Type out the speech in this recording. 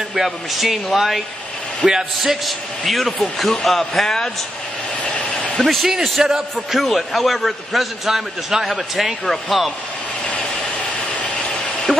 We have a machine light. We have 6 beautiful pads. The machine is set up for coolant. However, at the present time, it does not have a tank or a pump. The